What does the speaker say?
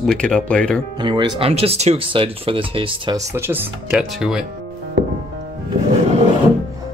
Lick it up later. Anyways, I'm just too excited for the taste test. Let's just get to it.